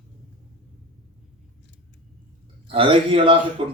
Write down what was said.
அழகியலாக கொண்டு.